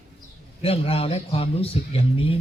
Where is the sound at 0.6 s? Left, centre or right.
Left.